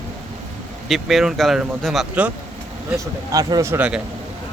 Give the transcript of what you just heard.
Deep maroon কালারের মধ্যে মাত্র 1800 টাকায়।